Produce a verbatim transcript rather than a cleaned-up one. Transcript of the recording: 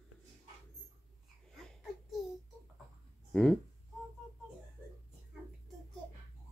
응?